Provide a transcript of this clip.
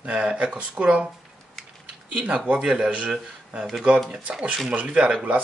ekoskórą i na głowie leży wygodnie. Całość umożliwia regulację.